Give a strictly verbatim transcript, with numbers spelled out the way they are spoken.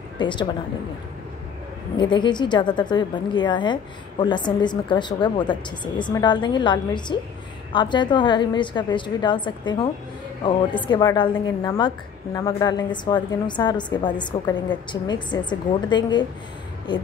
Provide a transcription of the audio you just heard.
Paste बना लेंगे। ये देखिए जी, ज़्यादातर तो ये बन गया है और लहसुन भी इसमें क्रश हो गया बहुत अच्छे से। इसमें डाल देंगे लाल मिर्ची, आप चाहे तो हरी मिर्च का पेस्ट भी डाल सकते हो। और इसके बाद डाल देंगे नमक, नमक डाल देंगे स्वाद के अनुसार। उसके बाद इसको करेंगे अच्छे मिक्स, जैसे घोट देंगे। ये।